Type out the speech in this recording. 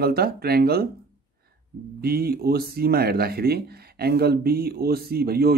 त ट्रायङ्गल बिओसीमा हेर्दाखेरि एङ्गल बिओसी यो।